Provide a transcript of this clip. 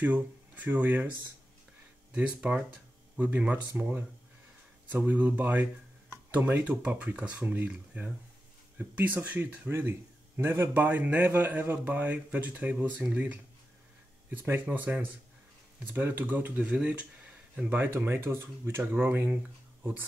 Few years, this part will be much smaller. So we will buy tomato paprikas from Lidl, yeah? A piece of shit, really. Never buy, never ever buy vegetables in Lidl. It makes no sense. It's better to go to the village and buy tomatoes which are growing outside.